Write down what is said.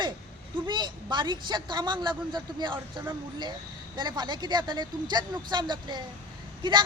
तुमी बारीकशा कामाक लागून जर तुमी अडचणन उरले जाल्यार फाल्यां कितें जातलें? तुमचेंच नुकसान जातलें. कित्याक?